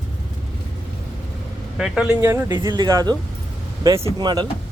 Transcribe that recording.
Petrol engine, డీజిల్ది కాదు, basic model.